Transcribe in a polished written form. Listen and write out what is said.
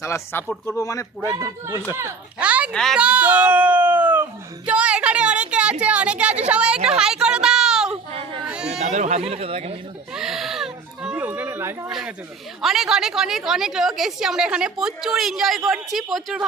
সালা সাপোর্ট করবো মানে পুরো একদম ফুল। একদম। তো এখানে অনেকে আছে, অনেকে আছে, সবাই একটু হাই করে দাও। দাদার হাত মিলাতে দাদাকে নিয়ে নাও। অনেক অনেক অনেক অনেক লোক এসেছি আমরা এখানে, প্রচুর এনজয় করছি, প্রচুর।